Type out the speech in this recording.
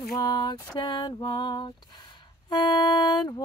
Walked and walked and